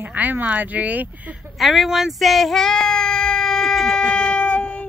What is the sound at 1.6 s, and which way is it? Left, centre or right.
Child singing, centre.